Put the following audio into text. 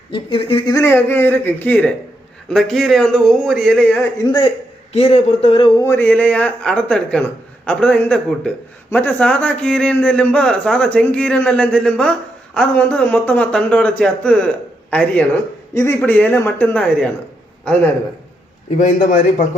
இதுலேயே இருக்கும் கீரை. அந்த கீரையை வந்து ஒவ்வொரு இலையாக, இந்த கீரையை பொறுத்தவரை ஒவ்வொரு இலையாக அடத்தெடுக்கணும். அப்படி தான் இந்த கூட்டு. மற்ற சாதா கீரைன்னு செல்லும்போ, சாதா செங்கீரைன்னு எல்லாம் செல்லும்போ அது வந்து மொத்தமாக தண்டோட சேர்த்து அரியணும். இது இப்படி இலை மட்டும்தான் அரியணும். அதனால தான் இப்போ இந்த மாதிரி பக்கம்.